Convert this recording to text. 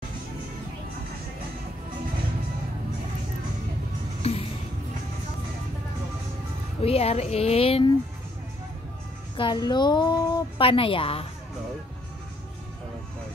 We are in Kalopanaya. No.